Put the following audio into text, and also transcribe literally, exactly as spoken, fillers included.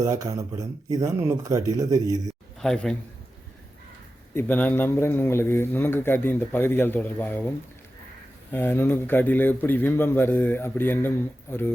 காணப்படும். இதுதான் நுணுக்கு காட்டியில் தெரியுது. ஹாய் ஃப்ரெண்ட், இப்போ நான் நம்புகிறேன் உங்களுக்கு நுணுக்கு காட்டி இந்த பகுதிகள் தொடர்பாகவும் நுணுக்கு காட்டியில் எப்படி பிம்பம் வருது அப்படி என்றும் ஒரு.